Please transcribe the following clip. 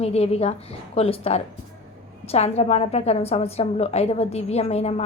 లక్ష్మీదేవిగా కొలుస్తారు. చాంద్రమాన ప్రకారం సంవత్సరంలో ఐదవ దివ్యమైన.